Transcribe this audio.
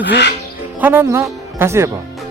화났나? 다시 해봐.